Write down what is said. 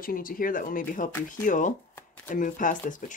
You need to hear that will maybe help you heal and move past this betrayal.